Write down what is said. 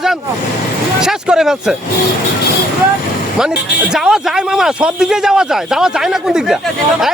শেষ করে ফেলছে। মানে যাওয়া যায় মামা, সব দিকে যাওয়া যায়, যাওয়া যায় না কোন দিক দিয়ে?